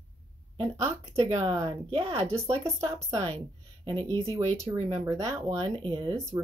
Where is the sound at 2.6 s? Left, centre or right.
Centre.